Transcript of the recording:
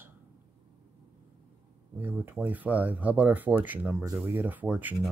We have a 25. How about our fortune number? Do we get a fortune number?